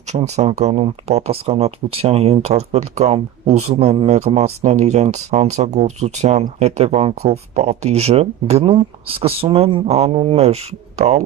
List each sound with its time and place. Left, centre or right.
0.1 s speech: right